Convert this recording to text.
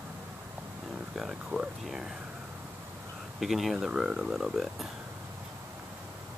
And we've got a court here. You can hear the road a little bit.